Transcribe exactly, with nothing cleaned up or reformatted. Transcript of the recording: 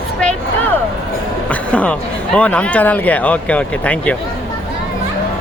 Subscribe to. ಓ, ನಮ್ಮ ಚಾನಲ್ಗೆ. Okay okay, thank you.